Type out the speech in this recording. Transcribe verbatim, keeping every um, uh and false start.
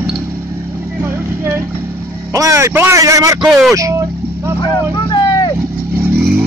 Plnej, plnej, daj Markuš!